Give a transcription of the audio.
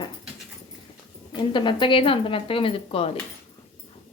ఎంత మెత్తగా అయితే అంత మెత్తగా మెదుపుకోవాలి.